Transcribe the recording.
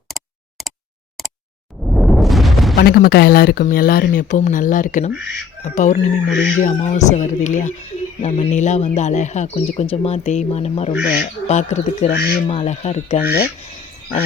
வணக்கம் அக்கா எல்லாருக்கும். எல்லாரும் எப்பவும் நல்லா இருக்கணும். பௌர்ணமி முடிஞ்சு அமாவாசை வருது இல்லையா? நம்ம நிலா வந்து அழகாக கொஞ்சம் கொஞ்சமாக தேய்மானமாக ரொம்ப பார்க்குறதுக்கு ரம்மியமாக அழகாக இருக்காங்க.